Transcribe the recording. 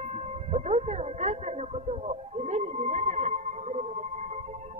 お父さんお母さんのことを夢に見ながら眠るのでしょう。